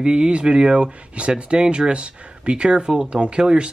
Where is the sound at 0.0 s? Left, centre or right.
Right.